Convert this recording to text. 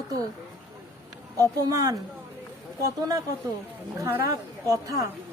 কত অপমান, কত না কত খারাপ কথা।